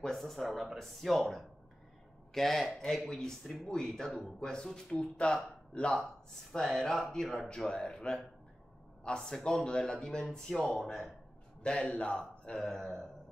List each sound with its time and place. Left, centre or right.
0.0 s speech: centre
5.0 s speech: left
6.5 s speech: centre
7.4 s speech: centre
11.6 s speech: centre
12.5 s speech: centre